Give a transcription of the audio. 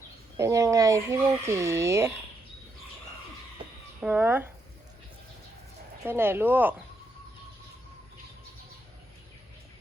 เป็นยังไงพี่บุ้งกี ฮะ ไปไหนลูก?